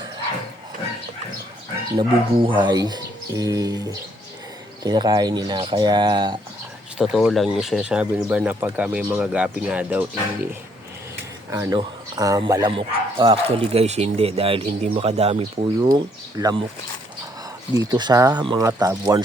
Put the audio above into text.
Nabubuhay, eh, kinakain nila. Kaya sa totoo lang, yung sinasabi nila na pagka may mga gapi nga daw, eh, malamok. Actually guys, hindi, dahil hindi makadami po yung lamok dito sa mga tub.